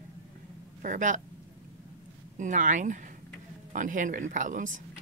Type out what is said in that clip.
For about 9 on handwritten problems.